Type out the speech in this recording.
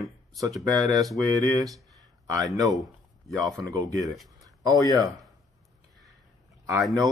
Such a badass way it is. I know y'all finna go get it. Oh yeah. I know.